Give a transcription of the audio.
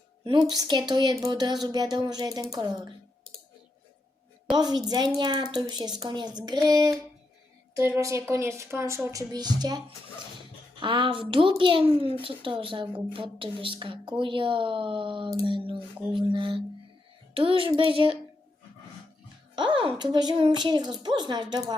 Nubskie to jest, bo od razu wiadomo, że jeden kolor. Do widzenia, to już jest koniec gry. To jest właśnie koniec planszy oczywiście. A w dupie, co to za głupoty wyskakują, menu główne. Tu już będzie. O, tu będziemy musieli rozpoznać, dobra.